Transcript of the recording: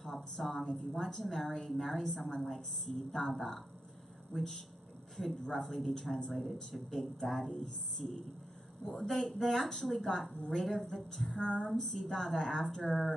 Pop song, if you want to marry, marry someone like Xi Dada, which could roughly be translated to Big Daddy Xi. Well, they actually got rid of the term Xi Dada after